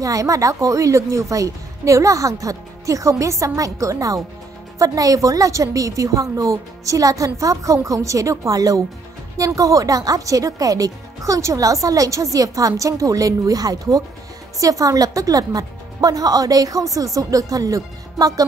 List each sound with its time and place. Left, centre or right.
0.0 s a woman's voice: right